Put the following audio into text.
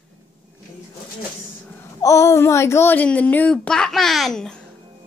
He's got this. Oh my god, in the new Batman!